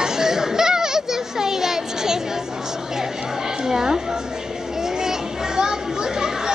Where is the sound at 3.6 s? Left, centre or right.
Centre.